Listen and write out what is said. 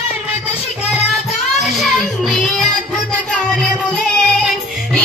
పర్వత శిఖరాకాశం నీ అద్భుత కార్యములే.